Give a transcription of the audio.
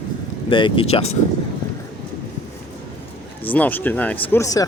Деякий час. Знов шкільна екскурсія.